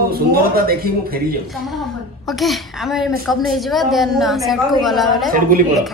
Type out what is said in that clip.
ସୁନ୍ଦରତା ଦେଖି ମୁଁ ଫେରି ଯାଉଛି। ଓକେ, ଆମେ ମେକଅପ୍ ନେଇଯିବା, ଦେନ୍ ସେଟ୍କୁ ଗଲା ବେଳେ। ସେଠି ବୁଲି ପଡ।